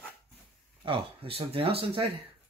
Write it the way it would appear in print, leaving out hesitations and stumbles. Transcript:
Oh, there's something else inside?